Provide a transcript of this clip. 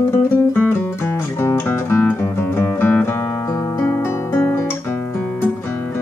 (no speech)